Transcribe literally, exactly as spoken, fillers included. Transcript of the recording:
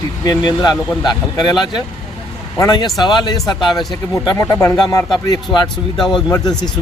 ટ્રીટમેન્ટની અંદર આ લોકોને દાખલ કરેલા છે. પણ અહીંયા સવાલ એ સતાવે છે કે મોટા મોટા બણગા મારતા આપણે એકસો આઠ સુવિધાઓ, ઇમરજન્સી.